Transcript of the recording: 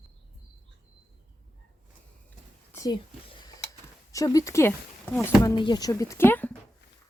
Ці чобітки. Ось в мене є чобітки.